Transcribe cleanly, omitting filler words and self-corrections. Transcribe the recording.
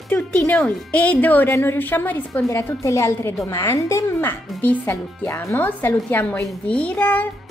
Tutti noi. Ed ora non riusciamo a rispondere a tutte le altre domande, ma vi salutiamo. Salutiamo Elvira.